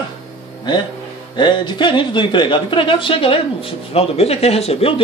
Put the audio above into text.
Né? É diferente do empregado. O empregado chega lá no final do mês e quer receber o